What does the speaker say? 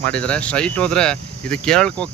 ಮಾಡಿದ್ದಾರೆ. ಸ್ಟ್ರೈಟ್ ಹೋದರೆ ಇದು ಕೇರಳಕ್ಕೆ.